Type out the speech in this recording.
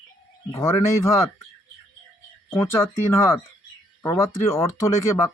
ঘরে নেই ভাত, কোঁচা তিন হাত প্রবাদটির অর্থ লেখে।